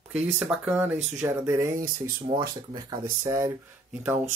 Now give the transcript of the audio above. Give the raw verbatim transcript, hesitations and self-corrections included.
Porque isso é bacana, isso gera aderência, isso mostra que o mercado é sério. Então,